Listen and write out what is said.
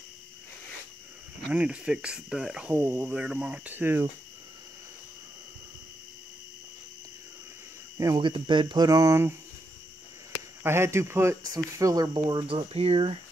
I need to fix that hole over there tomorrow too. Yeah, we'll get the bed put on. I had to put some filler boards up here.